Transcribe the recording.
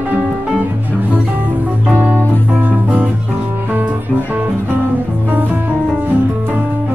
(no speech)